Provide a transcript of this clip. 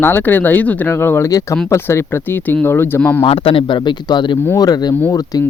4ರಿಂದ 5 ದಿನಗಳ ಒಳಗೆ ಕಂಪಲ್ಸರಿ ಪ್ರತಿ ತಿಂಗಳು ಜಮಾ ಮಾಡ್ತಾನೆ ಬರಬೇಕಿತ್ತು. ಆದರೆ 3 ತಿಂಗಳು.